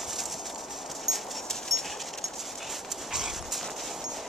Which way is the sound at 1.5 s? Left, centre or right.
Centre.